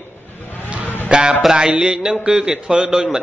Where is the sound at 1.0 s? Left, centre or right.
Right.